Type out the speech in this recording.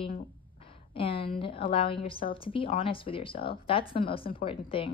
And allowing yourself to be honest with yourself. That's the most important thing.